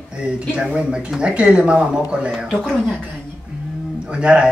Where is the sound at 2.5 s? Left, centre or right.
Centre.